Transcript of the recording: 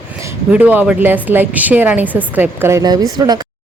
Video आवडल्यास like, share आणि subscribe करायला विसरू नका.